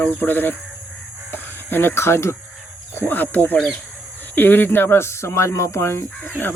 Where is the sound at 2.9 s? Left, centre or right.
Left.